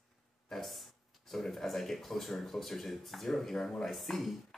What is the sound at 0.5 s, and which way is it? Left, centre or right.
Speech, centre.